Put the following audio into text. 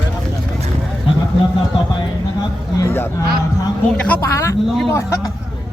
นะครับลำดับต่อไปนะครับเรียนทาง ผมจะเข้าป่าละพี่บอย นะครับ